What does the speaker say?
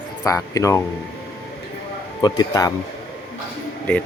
ฝากพี่น้อง กดติดตาม เดช